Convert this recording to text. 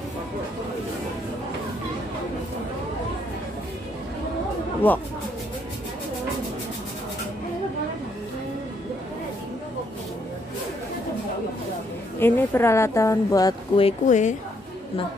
Wok. Ini peralatan buat kue-kue. Nah.